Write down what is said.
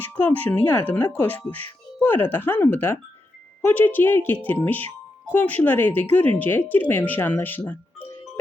Komşunun yardımına koşmuş. Bu arada hanımı da hoca ciğer getirmiş. Komşular evde görünce girmemiş anlaşılan.